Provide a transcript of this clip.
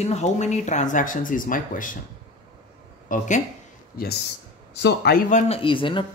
In how many transactions is my question. Okay, yes. So I1 is in